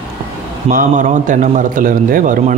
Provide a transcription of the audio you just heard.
மாமரம் தென்னை மரத்துலேருந்தே வருமானம்.